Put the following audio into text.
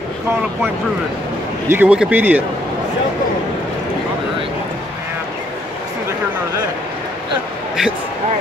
Calling a point proven. You can Wikipedia it. Yeah. That's neither here nor there.